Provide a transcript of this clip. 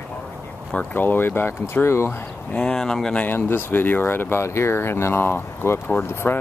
Parked all the way back and through, and I'm going to end this video right about here, and then I'll go up toward the front.